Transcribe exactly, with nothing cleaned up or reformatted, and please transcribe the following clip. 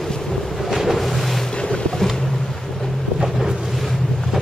(no speech)